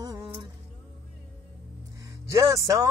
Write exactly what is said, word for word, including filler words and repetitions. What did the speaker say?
Just